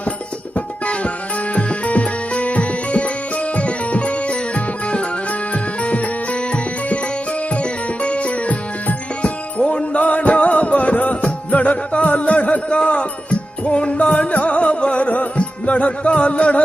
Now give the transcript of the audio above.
कोंढाण्यावर लढता लढता, कोंढाण्यावर लढता लढता.